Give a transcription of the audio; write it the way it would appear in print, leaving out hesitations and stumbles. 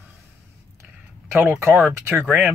Total carbs, 2 grams.